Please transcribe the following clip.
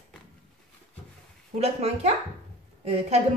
2 ማንኪያ።